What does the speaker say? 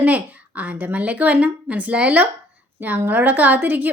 തന്നെ ആൻഡമാനിലേക്ക് വരണം, മനസ്സിലായല്ലോ? ഞങ്ങളവിടെ കാത്തിരിക്കും.